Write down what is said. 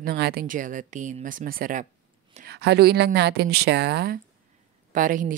Ng ating gelatin. Mas masarap. Haluin lang natin siya para hindi